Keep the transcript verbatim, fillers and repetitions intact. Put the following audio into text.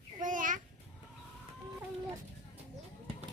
Wala.